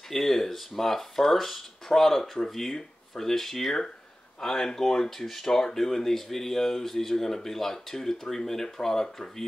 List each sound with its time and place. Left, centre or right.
0.1 s speech: centre